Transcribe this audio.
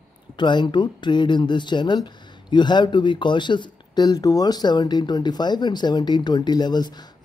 trying to trade in this channel. You have to be cautious till towards 1725 and 1720 levels.